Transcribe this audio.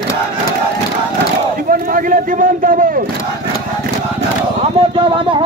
ଜୀବନ ମାଗିଲେ ଜୀବନ ଦେବ। ଆମ ଜବ୍ ଆମ।